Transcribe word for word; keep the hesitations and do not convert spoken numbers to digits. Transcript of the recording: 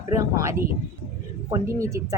เรื่องของอดีต คนที่มีจิตใจ